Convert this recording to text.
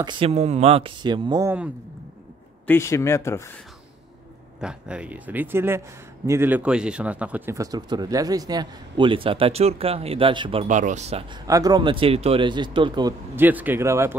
Максимум, максимум 1000 метров. Да, дорогие зрители, недалеко здесь у нас находится инфраструктура для жизни, улица Ататюрка и дальше Барбаросса. Огромная территория, здесь только вот детская игровая площадка.